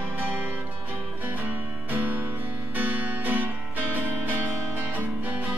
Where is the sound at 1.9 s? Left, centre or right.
Right.